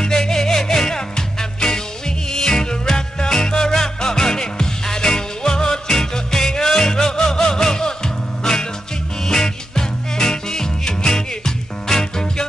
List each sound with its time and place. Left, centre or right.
0.0 s music: centre